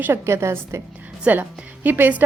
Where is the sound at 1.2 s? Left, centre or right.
Right.